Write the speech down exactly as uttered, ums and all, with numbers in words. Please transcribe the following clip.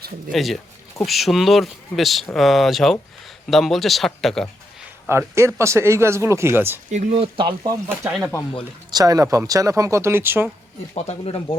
এই যে খুব সুন্দর বেশ আহ, ঝাউ, দাম বলছে ষাট টাকা। আর এর পাশে এই গাছগুলো কি গাছ? এগুলো তালপাম বা চায়না পাম বলে। চায়না পাম। চায়না পাম কত নিচ্ছ? এর পাতাগুলো এরকম বড়।